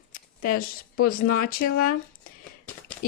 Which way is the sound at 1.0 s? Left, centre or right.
Left.